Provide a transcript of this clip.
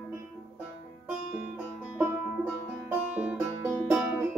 (no speech)